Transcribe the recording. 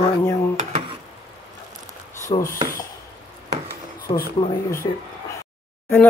Niyang sauce. Sauce Maria Joseph. Ano?